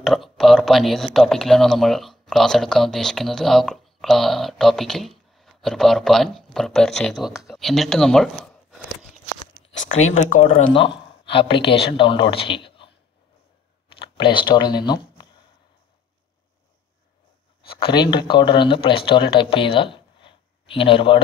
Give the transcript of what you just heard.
Power point ഏത് ടോപ്പിക്കിലാണോ നമ്മൾ class എടുക്കാൻ ഉദ്ദേശിക്കുന്നത് ആ ടോപ്പിക്കിൽ ഒരു power point prepare ചെയ്ത് വെക്കുക. എന്നിട്ട് നമ്മൾ സ്ക്രീൻ റെക്കോർഡർ എന്ന ആപ്ലിക്കേഷൻ ഡൗൺലോഡ് ചെയ്യുക. പ്ലേ സ്റ്റോറിൽ നിന്നും സ്ക്രീൻ റെക്കോർഡർ എന്ന് പ്ലേ സ്റ്റോറിൽ ടൈപ്പ് ചെയ്താൽ ഇങ്ങനെ ഒരുപാട്.